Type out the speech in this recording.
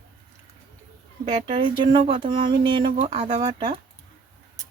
ব্যাটারের জন্য প্রথমে আমি নিয়ে নেব আদা বাটা।